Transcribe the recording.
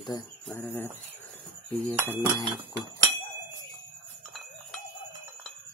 10-12 बार ये करना है आपको।